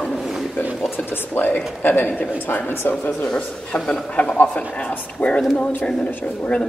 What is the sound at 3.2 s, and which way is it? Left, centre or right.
A man's voice, left.